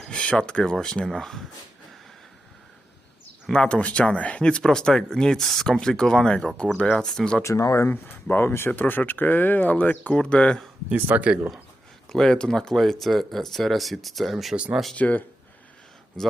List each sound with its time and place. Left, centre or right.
0.1 s speech: centre
3.5 s speech: centre
7.4 s speech: left
7.9 s speech: left; by 10.6 s centre
10.9 s speech: right
12.0 s speech: centre
14.5 s speech: centre
14.9 s speech: left
16.2 s speech: centre